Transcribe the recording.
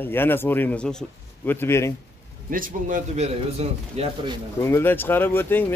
Yana so'raymiz, o'tib bering. Necha puldan o'tib beray, o'zingiz gapiring mana. Ko'ngildan chiqarib o'ting.